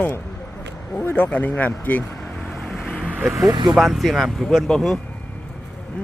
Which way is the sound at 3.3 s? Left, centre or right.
Right.